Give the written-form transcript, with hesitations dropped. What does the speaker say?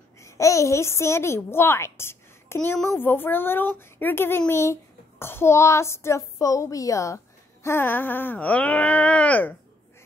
Hey, Sandy, what? Can you move over a little? You're giving me claustrophobia.